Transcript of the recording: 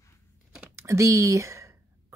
The